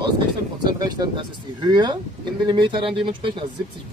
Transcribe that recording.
Ausrechnen, Prozent rechnen, das ist die Höhe in Millimeter dann dementsprechend, also 70.